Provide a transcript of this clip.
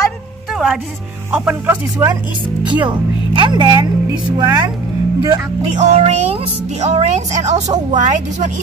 Two. This is open close. This one is kill. And then this one, the orange and also white. This one is.